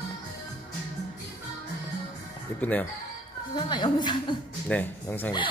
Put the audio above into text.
이쁘네요. 설마 영상? 네, 영상입니다.